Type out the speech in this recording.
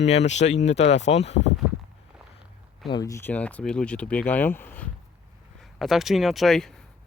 Miałem jeszcze inny telefon. No widzicie, nawet sobie ludzie tu biegają. A tak czy inaczej.